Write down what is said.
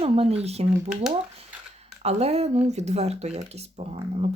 В мене їх і не було, але, ну, відверто якість погана. Ну,